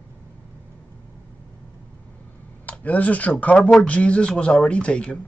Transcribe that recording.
Yeah, this is true. Cardboard Jesus was already taken.